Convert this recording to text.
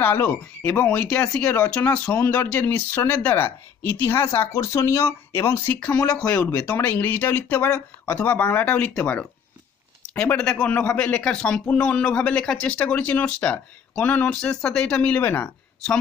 আলো এবং ঐতিহাসিকের রচনা সৌন্দর্যের মিশ্রণের দ্বারা ইতিহাস আকর্ষণীয় এবং শিক্ষামূলক হয়ে উঠবে। তোমরা ইংরেজিটাও লিখতে পারো অথবা বাংলাটাও লিখতে পারো। এবারে দেখো অন্যভাবে লেখার, সম্পূর্ণ অন্যভাবে লেখার চেষ্টা করেছি নোটসটা, কোনো নোটসের সাথে এটা মিলবে না।